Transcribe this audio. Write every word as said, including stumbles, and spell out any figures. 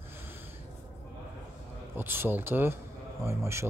otuz altı. Ay maşallah.